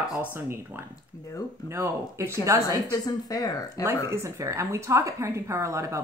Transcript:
Also need one? Nope. No. If she doesn't, life isn't fair. Life isn't fair. And we talk at Parenting Power a lot about